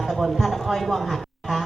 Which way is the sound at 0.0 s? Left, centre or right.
Centre.